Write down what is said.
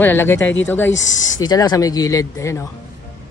Lalagay tayo dito guys. Dito lang sa may gilid. Ayan oh.